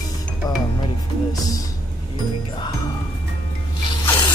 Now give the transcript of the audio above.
Oh, I'm ready for this. Here we go.